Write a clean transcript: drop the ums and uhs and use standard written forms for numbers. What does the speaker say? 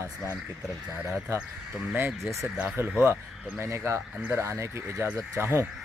आसमान की तरफ जा रहा था। तो मैं जैसे दाखिल हुआ तो मैंने कहा अंदर आने की इजाज़त चाहूँ।